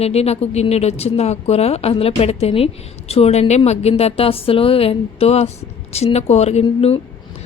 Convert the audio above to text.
నాకు గిన్నెడు వచ్చింది ఆకుకూర. అందులో పెడితేనే చూడండి మగ్గిన తర్వాత అస్సలు ఎంతో చిన్న కూరగిన్నె.